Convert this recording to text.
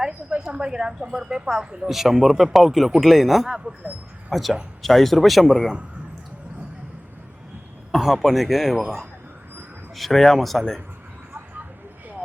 40 रुपये 100 ग्राम, 100 रुपये पाव किलो. 100 रुपये पाव किलो, कुठलेही ना? हा, कुठलं. अच्छा, 40 रुपये 100 ग्राम. हा पण एक आहे, हे बघा, श्रेया मसाले.